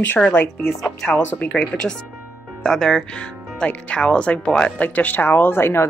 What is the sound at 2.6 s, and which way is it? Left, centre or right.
Speech, centre.